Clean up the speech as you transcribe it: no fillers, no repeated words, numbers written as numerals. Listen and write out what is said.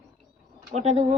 কটা দেবো?